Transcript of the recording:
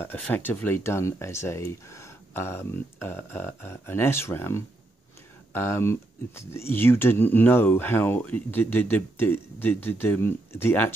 Effectively done as an SRAM, you didn't know how the